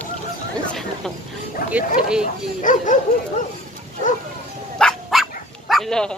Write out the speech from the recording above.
Cute kay Gio. Hello.